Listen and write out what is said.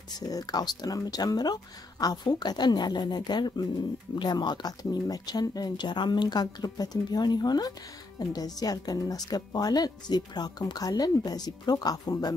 እቃ ውስጥ ነው የምጨምረው። አፉ ቀጠን ያለ ነገር ለማውጣት የሚመቸን እንጀራ የምንጋግርበትም ቢሆን ይሆናል። እንደዚህ አድርገን እናስገባዋለን። Ziploc ም ካለን በ Ziploc አፉን።